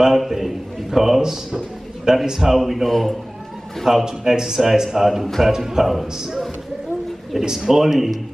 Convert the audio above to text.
Bad thing, because that is how we know how to exercise our democratic powers. It is only